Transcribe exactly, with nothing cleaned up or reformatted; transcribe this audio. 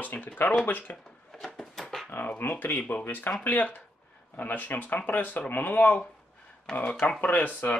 Простенькой коробочке. Внутри был весь комплект. Начнем с компрессора, мануал. Компрессор.